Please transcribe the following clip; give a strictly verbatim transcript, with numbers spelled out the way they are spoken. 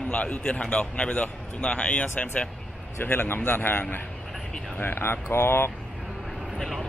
Là ưu tiên hàng đầu ngay bây giờ. Chúng ta hãy xem xem. Trước hết là ngắm dàn hàng này. Đây, Accord.